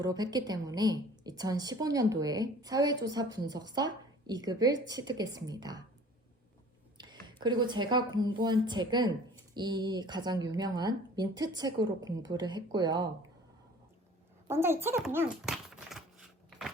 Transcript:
졸업했기 때문에 2015년도에 사회조사 분석사 2급을 취득했습니다. 그리고 제가 공부한 책은 이 가장 유명한 민트책으로 공부를 했고요. 먼저 이 책을 보면.